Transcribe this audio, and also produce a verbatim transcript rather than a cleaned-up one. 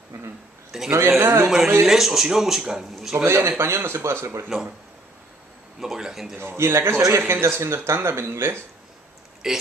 Ujú. No había Tenés que tener el nada de comedia. número en inglés o si no, musical. Musical también. Comedia en español no se puede hacer, por ejemplo. No. No, porque la gente no. ¿Y en la calle había Todos hablan inglés. gente haciendo stand-up en inglés?